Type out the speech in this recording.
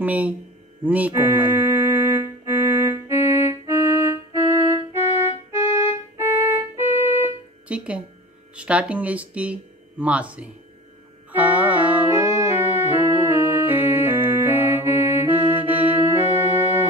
में नी कोमल, ठीक है। स्टार्टिंग है इसकी माँ से। आओ भोग लगाओ मेरे।